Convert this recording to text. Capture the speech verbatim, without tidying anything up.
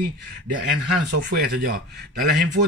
Dia enhance software saja. Dalam handphone.